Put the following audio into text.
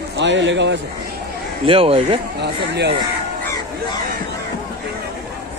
हाँ, ये लेगा हुआ है। लिया हुआ है क्या? हाँ, सब लिया हुआ है।